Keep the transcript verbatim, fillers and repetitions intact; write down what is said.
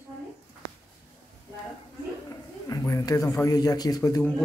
Bueno, entonces don Fabio ya aquí después de un buen